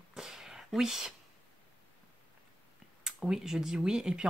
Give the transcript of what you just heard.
Oui. Oui, je dis oui. Et puis